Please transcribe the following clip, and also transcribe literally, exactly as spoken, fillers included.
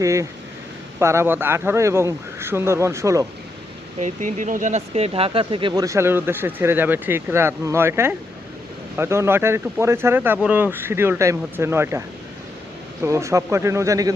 পারাবত আঠারো এবং সুন্দরবন ষোলো। এই তিনটি নৌযান আজকে ঢাকা থেকে বরিশালের উদ্দেশ্যে ছেড়ে যাবে ঠিক রাত নয়টায়। হয়তো নয়টার একটু পরে ছাড়ে, তারপরও শিডিউল টাইম হচ্ছে নয়টা। তো সবকটি নৌযানই কিন্তু।